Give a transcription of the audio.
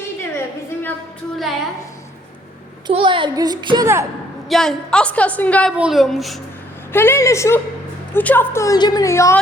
Değil mi? Bizim yaptığı yer. Tuğla yer gözüküyor da yani az kalsın kayboluyormuş. Hele hele şu 3 hafta önce mi ne yağ.